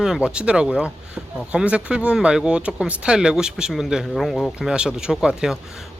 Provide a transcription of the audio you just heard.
멋지더라고요. 검은색 풀분 말고 조금 스타일 내고 싶으신 분들 이런 거 구매하셔도 좋을 것 같아요.